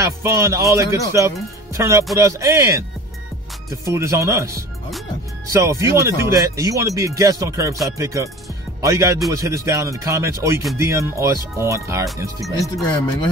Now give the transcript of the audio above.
Have fun, all that good stuff. Man. Turn up with us, and the food is on us. Oh, yeah. So if you want to do that and you want to be a guest on Curbside Pickup, all you got to do is hit us down in the comments, or you can DM us on our Instagram. Instagram, man. Go